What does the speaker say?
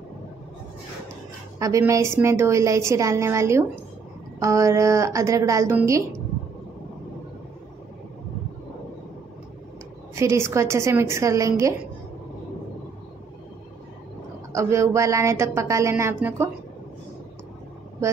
अभी मैं इसमें 2 इलायची डालने वाली हूँ और अदरक डाल दूँगी। फिर इसको अच्छे से मिक्स कर लेंगे। अब उबाल आने तक पका लेना है अपने को।